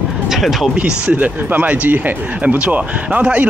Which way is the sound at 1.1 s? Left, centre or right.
Right.